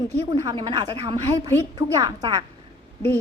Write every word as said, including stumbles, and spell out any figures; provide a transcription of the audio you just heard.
ที่คุณทำเนี่ยมันอาจจะทำให้พลิกทุกอย่างจาก ดี